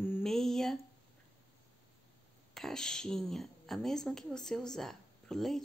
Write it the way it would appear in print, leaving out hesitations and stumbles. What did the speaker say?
Meia caixinha, a mesma que você usar pro leite.